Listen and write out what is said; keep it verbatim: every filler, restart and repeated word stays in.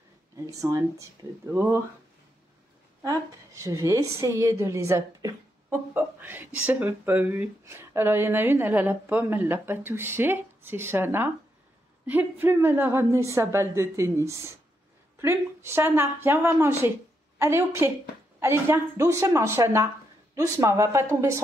Elles ont un petit peu d'eau. Hop, je vais essayer de les appeler. Je n'avais pas vu. Alors, il y en a une, elle a la pomme, elle ne l'a pas touchée. C'est Shana. Et Plume, elle a ramené sa balle de tennis. Plume, Shana, viens, on va manger. Allez, au pied. Allez, viens, doucement, Shana. Doucement, on va pas tomber sur